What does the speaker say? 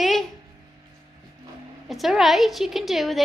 It's all right, you can do.